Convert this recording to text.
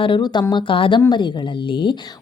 ತಮ್ಮ ಕಾದಂಬರಿಗಳಲ್ಲಿ.